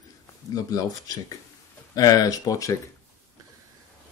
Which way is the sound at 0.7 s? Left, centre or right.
Left.